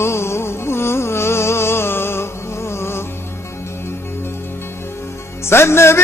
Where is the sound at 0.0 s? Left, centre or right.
Left.